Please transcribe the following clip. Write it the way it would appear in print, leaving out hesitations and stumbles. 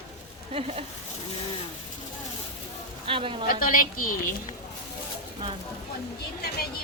แบงค์ร้อย แล้วตัวเลขกี่ มา คนยิ้มแต่แม่ยิ้ม